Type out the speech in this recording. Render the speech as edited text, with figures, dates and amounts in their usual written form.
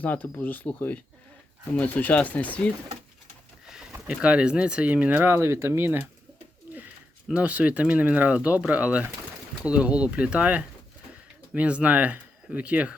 Знати, бо вже слухають. Думаю, сучасний світ. Яка різниця, є мінерали, вітаміни. Ну, все вітаміни, мінерали добре, але коли голуб літає, він знає, в яких